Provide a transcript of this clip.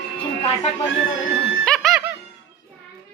ಕಾಟಕ್ ಬಂದಿ ನೋಡಿ.